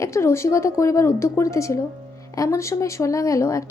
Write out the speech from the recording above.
একটা রসিকতা করিবার উদ্যোগ করিতেছিল, এমন সময় শোনা গেল একটা।